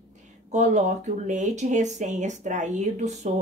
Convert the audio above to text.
Coloque o leite recém-extraído sobre.